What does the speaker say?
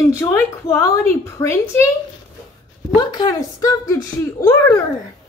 Enjoy quality printing? What kind of stuff did she order?